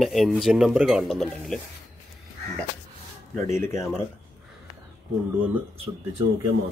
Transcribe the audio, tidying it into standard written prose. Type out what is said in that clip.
Engine number കാണണമെന്നുണ്ടെങ്കിൽ ഇവിടെ അടിയിൽ camera കൊണ്ടുവന്ന് ശ്രദ്ധിച്ച് നോക്കിയാൽ.